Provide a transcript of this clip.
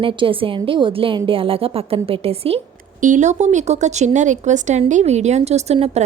చేసేయండి, వదిలేయండి అలాగా పక్కన పెట్టేసి. ఈలోపు మీకు ఒక చిన్న రిక్వెస్ట్ అండి, వీడియోని చూస్తున్న